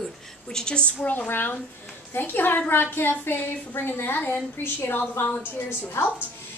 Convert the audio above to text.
Would you just swirl around? Thank you, Hard Rock Cafe, for bringing that in. Appreciate all the volunteers who helped.